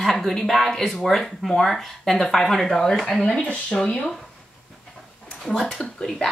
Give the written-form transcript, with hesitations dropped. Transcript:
That goodie bag is worth more than the $500. I mean, let me just show you what the goodie bag.